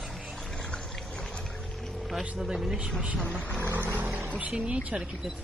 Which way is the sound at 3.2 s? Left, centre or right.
Left.